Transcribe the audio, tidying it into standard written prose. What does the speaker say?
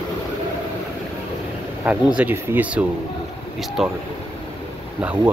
Alguns edifícios históricos na rua.